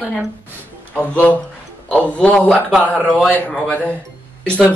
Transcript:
الله الله أكبر على هالروايح ام عباده. ايش طيب.